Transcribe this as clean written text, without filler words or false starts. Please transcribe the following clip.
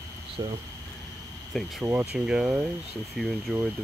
So thanks for watching, guys. If you enjoyed the